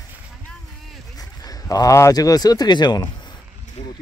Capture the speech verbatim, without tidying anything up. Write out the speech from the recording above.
아, 저거 어떻게 세우노?